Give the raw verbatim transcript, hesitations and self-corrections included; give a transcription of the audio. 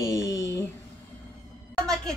My kids.